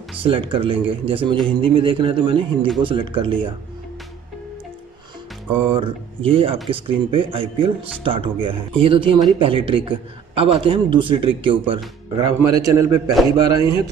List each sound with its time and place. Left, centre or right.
0.2 s a man's voice: right
5.7 s a man's voice: right